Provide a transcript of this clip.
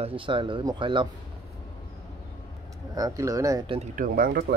Size lưỡi 125. Cái lưỡi này trên thị trường bán rất là.